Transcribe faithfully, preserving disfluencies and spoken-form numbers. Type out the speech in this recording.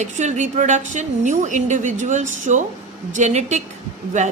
Sexual reproduction, new individuals show genetic variation.